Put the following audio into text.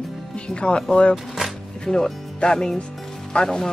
You can comment below if you know what that means. I don't know.